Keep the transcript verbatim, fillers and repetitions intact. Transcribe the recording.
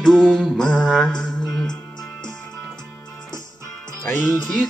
ดูไหม ไอ้ขี้